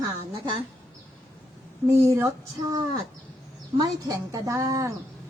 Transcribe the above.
หารนะคะ มีรสชาติ ไม่แข็งกระด้าง